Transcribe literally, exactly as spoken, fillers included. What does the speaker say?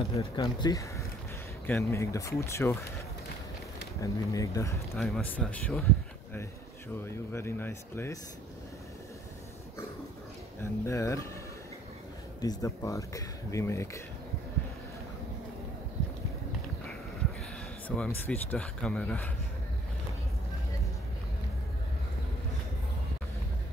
Other country can make the food show, and we make the Thai massage show. I show you very nice place, and there is the park we make. So I'm switched the camera.